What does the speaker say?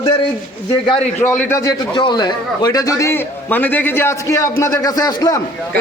এই যে গাড়ি ট্রলিটা যেটা চলে, ওইটা যদি মানে দেখি যে আজকে আপনাদের কাছে আসলাম।